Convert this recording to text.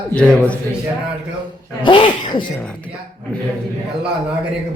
ಜಯ ಬಸವೇಶ್ವರ. ಶರಣಾರ್ಥಿಗಳು. ಎಲ್ಲ ನಾಗರಿಕ.